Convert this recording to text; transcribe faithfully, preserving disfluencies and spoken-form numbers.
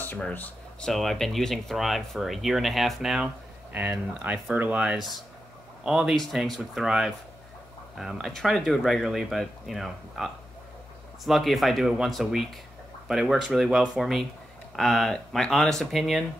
Customers. So I've been using Thrive for a year and a half now, and I fertilize all these tanks with Thrive. Um, I try to do it regularly, but you know, uh, it's lucky if I do it once a week, but it works really well for me. Uh, my honest opinion,